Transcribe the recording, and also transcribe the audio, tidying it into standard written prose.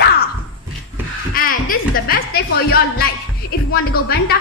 And this is the best day for your life. If you want to go Benta,